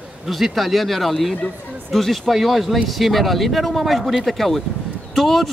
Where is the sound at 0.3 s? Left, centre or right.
Centre.